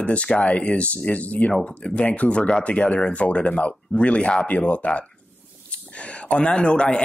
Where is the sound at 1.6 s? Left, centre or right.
Left.